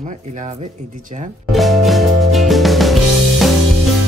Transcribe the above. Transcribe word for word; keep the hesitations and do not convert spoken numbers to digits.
İlave edeceğim.